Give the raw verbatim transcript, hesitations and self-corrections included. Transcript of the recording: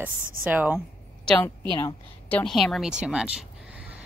So don't, you know, don't hammer me too much.